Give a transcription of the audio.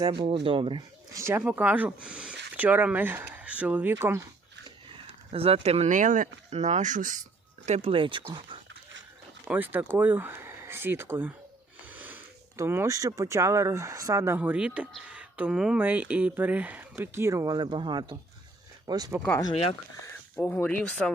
Все було добре. Ще покажу. Вчора ми з чоловіком затемнили нашу тепличку ось такою сіткою. Тому що почала розсада горіти, тому ми і перепікірували багато. Ось покажу, як погорів салат.